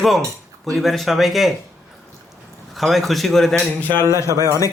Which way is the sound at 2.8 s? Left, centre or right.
Centre.